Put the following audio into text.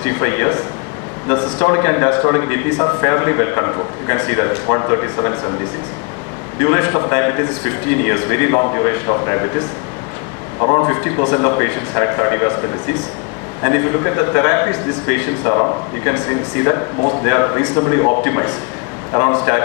65 years. The systolic and diastolic BPs are fairly well controlled. You can see that 137, 76. Duration of diabetes is 15 years, very long duration of diabetes. Around 50% of patients had cardiovascular disease. And if you look at the therapies these patients are on, you can see that most they are reasonably optimized. Around statin.